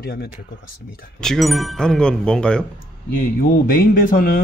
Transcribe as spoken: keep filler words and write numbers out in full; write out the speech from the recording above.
마무리하면 될 것 같습니다. 지금 하는 건 뭔가요? 예, 요 메인 배선은.